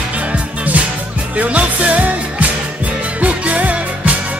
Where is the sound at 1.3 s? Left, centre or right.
Right.